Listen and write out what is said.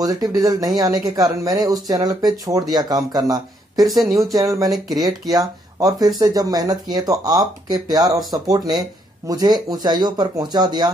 Positive result नहीं आने के कारण मैंने उस चैनल पे छोड़ दिया काम करना। फिर से न्यू चैनल मैंने क्रिएट किया और फिर से जब मेहनत किए तो आपके प्यार और सपोर्ट ने मुझे ऊंचाइयों पर पहुंचा दिया।